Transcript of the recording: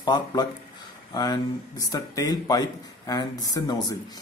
Spark plug, and this is the tail pipe, and this is the nozzle.